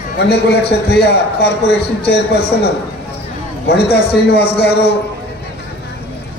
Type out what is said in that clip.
Vanniyakula Kshatriya corporation chairperson Vanitha Srinivas గారు.